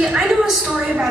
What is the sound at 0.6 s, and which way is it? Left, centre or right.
Speech, right.